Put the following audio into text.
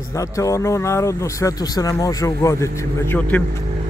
Znate ono narodno, svetu se ne može ugoditi. Međutim,